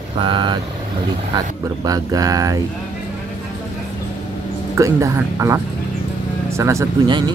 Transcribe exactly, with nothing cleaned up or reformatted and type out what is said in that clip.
Dapat melihat berbagai keindahan alam. Salah satunya ini.